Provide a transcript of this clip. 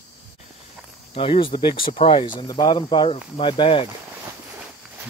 Now here's the big surprise. In the bottom part of my bag.